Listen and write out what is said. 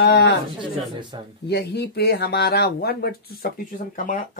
यहीं पे हमारा one word substitution.